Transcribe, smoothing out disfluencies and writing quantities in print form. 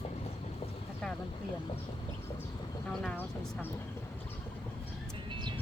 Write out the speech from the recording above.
อากาศมันเปลี่ยน หนาวๆ สั่นๆ